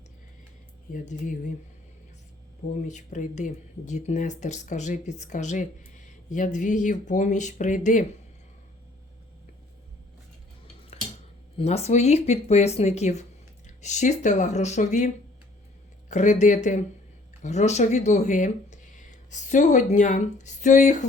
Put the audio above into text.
Ядвіги, в поміч прийди. Дід Нестер, скажи, підскажи. Ядвігі, в поміч прийди. На своїх підписників щистила грошові кредити, грошові долги. З цього дня, з цієї